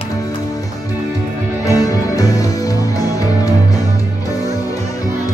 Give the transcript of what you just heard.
(no speech)